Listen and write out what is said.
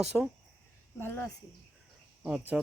আছো? ভালো আছি। আচ্ছা।